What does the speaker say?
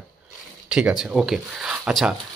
ঠিক আছে, ওকে। আচ্ছা।